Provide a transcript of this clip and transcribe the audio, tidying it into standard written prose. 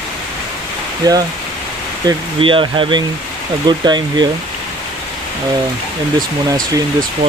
Yeah, we are having a good time here in this monastery, in this